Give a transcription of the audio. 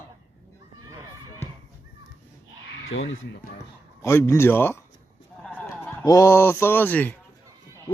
재원이 있습니다. 가야지. 아이, 민지야? 와, 싸가지.